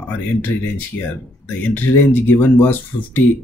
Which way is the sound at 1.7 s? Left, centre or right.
Left.